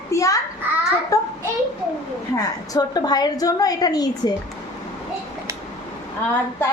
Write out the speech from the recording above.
Tian ছোট্ট, হ্যাঁ ছোট্ট ভাইয়ের জন্য এটা নিয়েছে। আর তার।